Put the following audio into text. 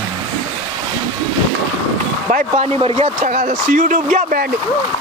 भाई पानी भर गया अच्छा खासा, सीयू डूब गया बैंड।